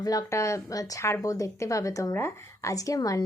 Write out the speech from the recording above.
ব্লগটা ছাড়বো, দেখতে পাবে তোমরা। আজকে।